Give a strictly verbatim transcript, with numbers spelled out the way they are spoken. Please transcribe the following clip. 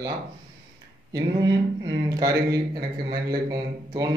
இன்னும் காரியங்கள் எனக்கு மைண்டில் இப்போ தோண.